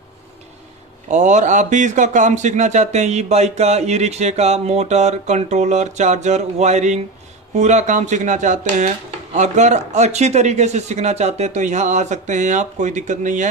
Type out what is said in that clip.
और आप भी इसका काम सीखना चाहते हैं, ई बाइक का, ई रिक्शे का, motor, controller, charger, wiring, पूरा काम सीखना चाहते हैं, अगर अच्छी तरीके से सीखना चाहते हैं तो यहाँ आ सकते हैं आप, कोई दिक्कत नहीं है।